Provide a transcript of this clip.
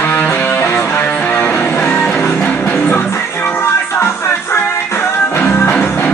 Don't take your eyes off the trigger.